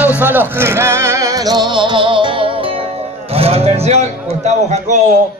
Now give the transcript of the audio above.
A los crineros. Bueno, atención, Gustavo Jacobo.